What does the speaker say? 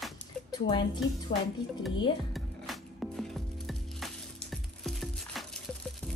2023.